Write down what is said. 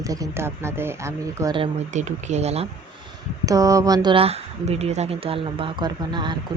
কিন্তু আপনাদের আমি ঘরের মধ্যে ঢুকিয়ে গেলাম। তো বন্ধুরা, ভিডিওটা কিন্তু আর লম্বা করবো না আর।